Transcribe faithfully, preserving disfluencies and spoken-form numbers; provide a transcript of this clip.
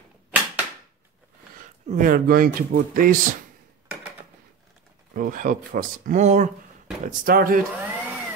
We are going to put this, will help us more. Let's start it.